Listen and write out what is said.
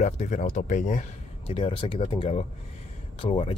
Udah aktifin autopay-nya, jadi harusnya kita tinggal keluar aja.